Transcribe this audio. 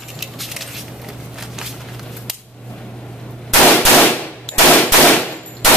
(no speech)